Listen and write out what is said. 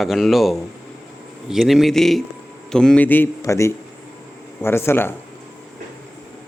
భాగంలో 8, 9, 10 వరుసల.